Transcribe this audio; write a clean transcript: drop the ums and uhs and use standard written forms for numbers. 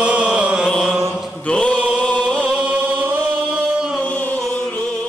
Domnului.